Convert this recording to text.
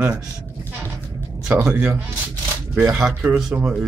this. I'm telling you, be a hacker or something.